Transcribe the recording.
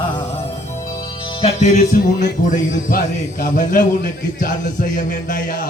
கர்த்தர் உன்னை கூட இருப்பாரு, கவலை உனக்கு சார்ல செய்ய வேண்டாயா.